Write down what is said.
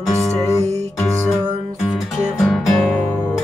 Mistake is unforgivable.